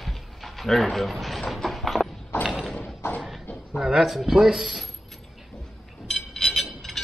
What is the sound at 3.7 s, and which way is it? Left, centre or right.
Speech, centre.